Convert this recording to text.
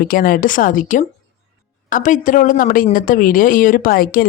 ായിട്ട് സാധിക്കും. അപ്പോൾ ഇത്രയുള്ളൂ നമ്മുടെ ഇന്നത്തെ വീഡിയോ. ഈ ഒരു പായ്ക്ക്.